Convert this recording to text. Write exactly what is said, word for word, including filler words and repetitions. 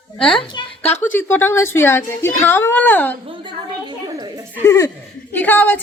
হ্যাঁ, কাকু চিৎপটাং হয়ে শুয়ে আছে। কি খাওয়াবে বলো? কি খাওয়াবে?